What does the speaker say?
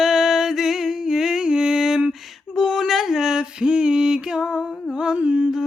Bu ne figandır.